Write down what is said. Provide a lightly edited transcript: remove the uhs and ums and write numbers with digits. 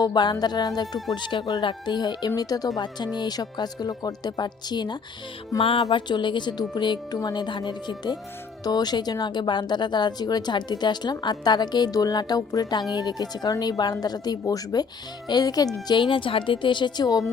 বারান্দা টারান্দা একটু পরিষ্কার করে রাখতেই হয়, এমনিতে তো বাচ্চা নিয়ে এইসব কাজগুলো করতে পারছি না। মা আবার চলে গেছে দুপুরে একটু মানে ধানের খেতে, তো সেই জন্য আগে বারান্দাটা তাড়াতাড়ি করে ঝাড় দিতে আসলাম। আর তার আগে এই দোলনাটা উপরে টাঙিয়ে রেখেছে, কারণ এই বারান্দাটাতেই বসবে। এদিকে যেই না ঝাড় দিতে এসেছি অমনি।